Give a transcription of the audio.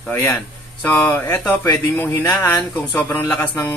So, ayan. So, eto, pwede mong hinaan kung sobrang lakas ng